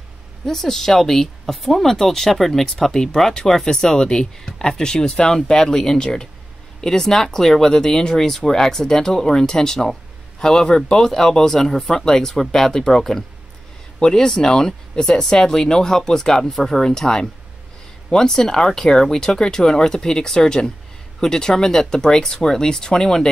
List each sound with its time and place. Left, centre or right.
0.5 s speech: centre